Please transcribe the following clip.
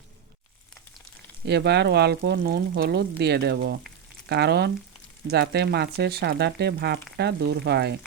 এবার অল্প নুন হলুদ দিয়ে দেব, কারণ যাতে মাছের সাদাটে ভাবটা দূর হয়।